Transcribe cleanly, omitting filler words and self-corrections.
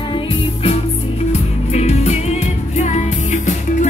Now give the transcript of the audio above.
บอกสิไม่คิดใคร